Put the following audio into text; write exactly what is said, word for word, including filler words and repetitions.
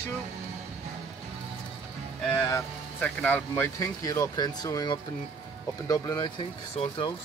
Uh, second album, I think, Yellow Plane Suing up in up in Dublin, I think, sold out.